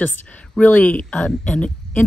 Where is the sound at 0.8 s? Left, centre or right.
Left.